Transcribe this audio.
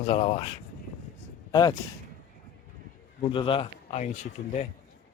Manzara var. Evet. Burada da aynı şekilde.